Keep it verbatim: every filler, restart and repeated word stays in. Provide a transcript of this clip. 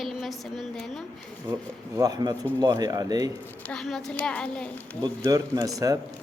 Mezhebindenim. Rahmetullahi aleyh. Rahmetullahi aleyh. Bu dört mezhep.